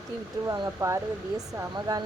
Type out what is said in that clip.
விட்டுருவாங்க பார்வதியை செம.